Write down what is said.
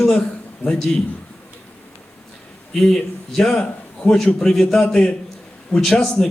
Крилах надії. І я хочу привітати учасників.